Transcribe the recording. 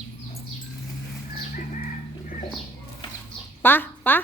ปะปะ